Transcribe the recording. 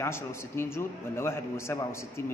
10 أس 2 جول، ولا 1.67.